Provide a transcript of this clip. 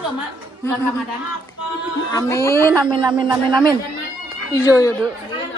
Loh, Mak, bulan Ramadan. Amin, amin, amin, amin, amin. Iya, Duk.